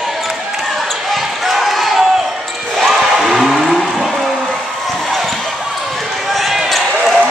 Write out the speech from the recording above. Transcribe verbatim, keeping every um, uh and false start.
Three-pointer.